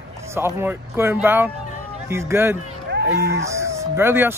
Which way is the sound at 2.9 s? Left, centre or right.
Right.